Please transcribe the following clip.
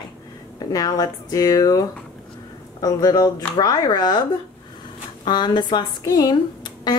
But now let's do a little dry rub on this last skein.